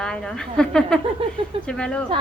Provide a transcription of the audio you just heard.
ได้เนาะ ใช่ไหมลูก